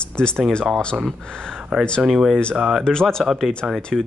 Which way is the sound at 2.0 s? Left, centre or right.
Centre.